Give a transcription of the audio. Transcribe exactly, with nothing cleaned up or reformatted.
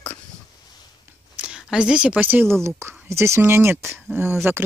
А здесь я посеяла лук. Здесь у меня нет закрытого.